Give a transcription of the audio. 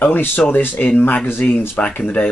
Only saw this in magazines back in the day.